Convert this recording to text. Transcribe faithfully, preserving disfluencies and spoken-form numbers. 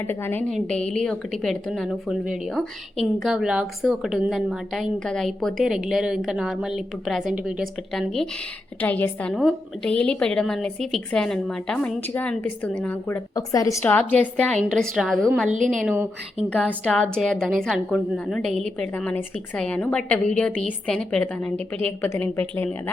అన్నట్టుగానే నేను డైలీ ఒకటి పెడుతున్నాను ఫుల్ వీడియో. ఇంకా వ్లాగ్స్ ఒకటి ఉందన్నమాట. ఇంకా అది అయిపోతే రెగ్యులర్ ఇంకా నార్మల్ ఇప్పుడు ప్రజెంట్ వీడియోస్ పెట్టడానికి ట్రై చేస్తాను. డైలీ పెట్టడం అనేసి ఫిక్స్ అయ్యాను అనమాట. మంచిగా అనిపిస్తుంది నాకు కూడా. ఒకసారి స్టాప్ చేస్తే ఆ ఇంట్రెస్ట్ రాదు మళ్ళీ. నేను ఇంకా స్టాప్ చేయొద్దు అనేసి అనుకుంటున్నాను. డైలీ పెడదాం అనేసి ఫిక్స్ అయ్యాను. బట్ వీడియో తీస్తేనే పెడతానండి, పెట్టకపోతే నేను పెట్టలేను కదా.